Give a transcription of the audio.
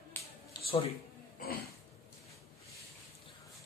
Sorry.